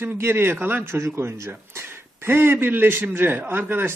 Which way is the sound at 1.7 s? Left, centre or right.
Right.